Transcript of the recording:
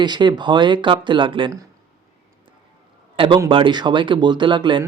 এসে ভয়ে কাঁপতে লাগলেন এবং বাড়ির সবাইকে বলতে লাগলেন।